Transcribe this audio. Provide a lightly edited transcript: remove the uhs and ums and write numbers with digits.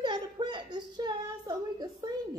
Got to practice, child, so we can sing.